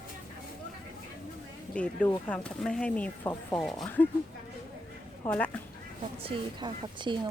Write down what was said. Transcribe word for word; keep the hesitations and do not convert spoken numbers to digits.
บีบดูค่ะไม่ให้มีฝอฝอ พอละผักชีค่ะผักชี。